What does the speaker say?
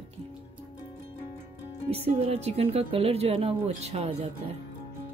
इससे ज़रा चिकन का कलर जो है ना वो अच्छा आ जाता है।